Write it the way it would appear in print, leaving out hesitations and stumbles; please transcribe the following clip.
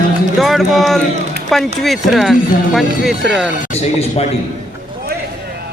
Dot ball, 25 run, 25 run. Shailesh Patil.